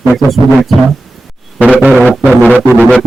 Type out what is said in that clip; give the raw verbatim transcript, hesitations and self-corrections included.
त्याच्या शुभेच्छा. खरं तर आजच्या मराठी दिनाची.